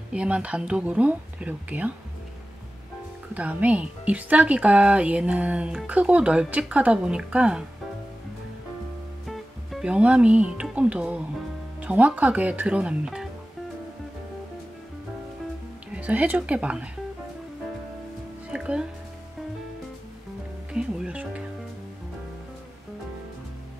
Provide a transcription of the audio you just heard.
얘만 단독으로 데려올게요. 그 다음에 ip사귀가 얘는 크고 널찍하다 보니까 명암이 조금 더 정확하게 드러납니다. 그래서 해줄 게 많아요. 색을 이렇게 올려줄게요.